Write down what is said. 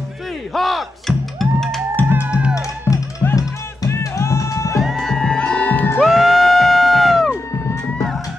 Seahawks! Woo!